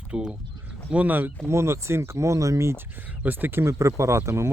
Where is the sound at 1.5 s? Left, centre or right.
Right.